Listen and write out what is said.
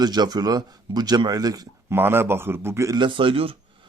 Cevap veriyorlar. Bu cem'ilik manaya bakıyor. Bu bir illet sayılıyor.